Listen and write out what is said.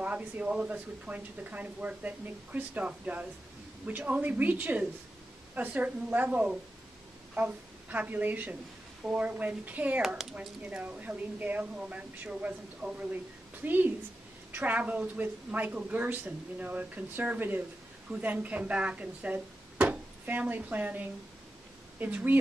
Obviously, all of us would point to the kind of work that Nick Kristof does, which only reaches a certain level of population. Or when CARE, when, you know, Helene Gale, whom I'm sure wasn't overly pleased, traveled with Michael Gerson, you know, a conservative, who then came back and said, family planning, it's real.